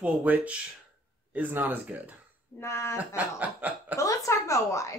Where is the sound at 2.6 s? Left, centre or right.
Left.